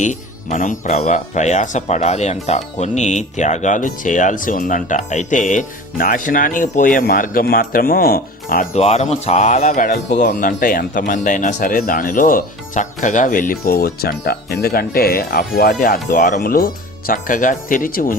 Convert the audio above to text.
మనం ప్రయాస పడాలి అంట, కొన్ని త్యాగాలు చేయాల్సి ఉందంట. అయితే నాశనానికి పోయే మార్గం మాత్రము ఆ ద్వారము చాలా వెడల్పుగా ఉందంట. ఎంతమంది అయినా సరే దానిలో చక్కగా వెళ్ళిపోవచ్చంట. ఎందుకంటే అపవాది ఆ ద్వారములు చక్కగా తెరిచి.